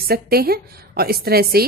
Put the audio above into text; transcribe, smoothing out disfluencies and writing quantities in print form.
सकते हैं और इस तरह से।